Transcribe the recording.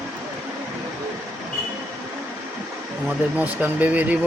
আমাদের মুস্কান বেবি।